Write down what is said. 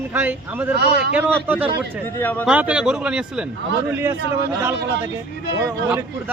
খাই, আমাদের উপরে কেন অত্যাচার করছে? কোথা থেকে গরুগুলো নিয়ে এসেছিলেন? গরু নিয়ে আসছিলাম আমি ডালখোলা থেকে, মলিকপুর।